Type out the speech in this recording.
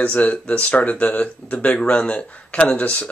That started the big run that kind of just